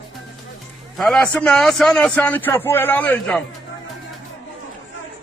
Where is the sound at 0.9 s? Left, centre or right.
Centre.